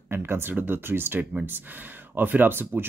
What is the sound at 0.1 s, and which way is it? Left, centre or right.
Speech, right.